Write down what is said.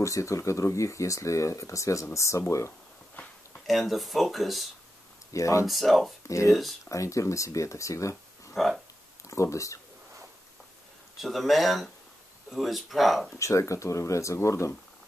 Курсе только других, если это связано с собою. And the focus on self is ориентир на себе — это всегда pride. Гордость. So the man who is proud Человек, который является гордым,